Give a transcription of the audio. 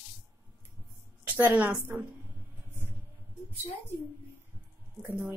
14. Wyprzedził mnie. Gnoj.